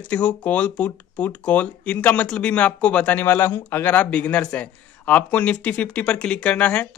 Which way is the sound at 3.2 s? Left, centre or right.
Left.